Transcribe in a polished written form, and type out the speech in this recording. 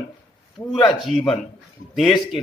पूरा जीवन देश के।